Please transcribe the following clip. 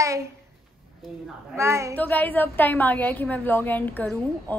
Bye. तो guys अब time आ गया है कि मैं व्लॉग एंड करूं।